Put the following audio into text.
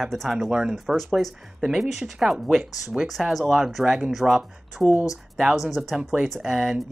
Have the time to learn in the first place, then maybe you should check out Wix. Wix has a lot of drag and drop tools, thousands of templates, and